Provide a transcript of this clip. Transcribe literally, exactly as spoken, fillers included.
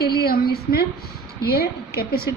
के लिए हम इसमें ये कैपेसिटर।